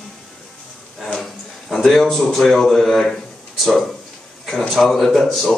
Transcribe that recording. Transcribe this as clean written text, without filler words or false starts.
And they also play all the sort of kind of talented bits, all